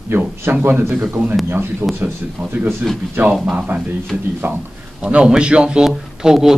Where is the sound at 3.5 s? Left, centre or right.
Right.